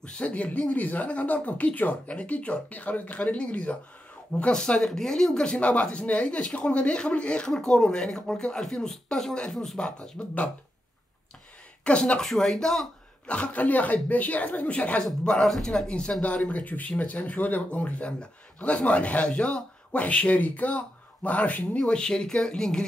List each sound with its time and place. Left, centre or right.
0.0 s a man's voice: left
11.8 s speech: centre
13.3 s a man's voice: left
15.2 s a man's voice: centre